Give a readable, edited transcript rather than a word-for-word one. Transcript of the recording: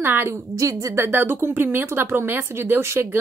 Do cumprimento da promessa de Deus chegando.